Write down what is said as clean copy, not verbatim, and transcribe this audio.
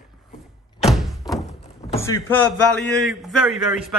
Superb value, very, very spacious.